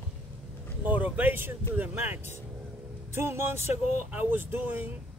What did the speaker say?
Motivation to the max. 2 months ago, I was doing